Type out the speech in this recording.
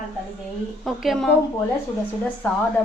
தளிகை. ஓகேம்மா. எப்பவும் போல சுட சுட சாதம்.